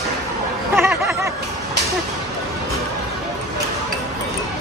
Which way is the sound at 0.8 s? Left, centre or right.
Centre.